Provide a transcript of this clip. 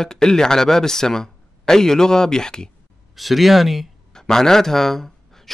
اللي على باب السما أي لغة بيحكي؟ سرياني. معناتها.